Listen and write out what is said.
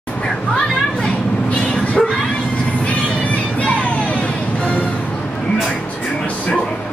We're on our way. It's time to save the day! Night in the city.